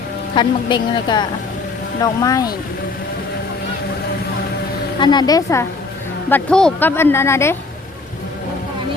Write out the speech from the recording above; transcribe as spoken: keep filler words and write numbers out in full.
คันมักเบงแล้วก็ ดอกไม้ อันนั้นเด้สะ บัตรทูบกับอันนั้นเด้